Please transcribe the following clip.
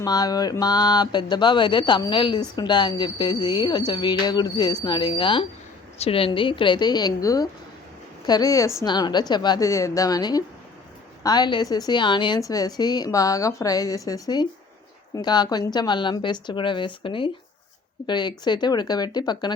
మా పెద్ద బాబు అయితే తమ్నేల్ తీసుకుంటా అని చెప్పేసి కొంచెం వీడియో కూడా చేస్తున్నాడు. ఇంకా చూడండి, ఇక్కడైతే ఎగ్ కర్రీ చేస్తున్నాను అనమాట. చపాతీ చేద్దామని ఆయిల్ వేసేసి ఆనియన్స్ వేసి బాగా ఫ్రై చేసేసి ఇంకా కొంచెం అల్లం పేస్ట్ కూడా వేసుకుని ఇక్కడ ఎగ్స్ అయితే ఉడకబెట్టి పక్కన.